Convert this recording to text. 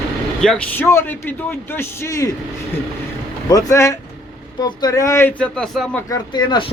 Якщо не підуть дощі, бо це повторяється та сама картина, що.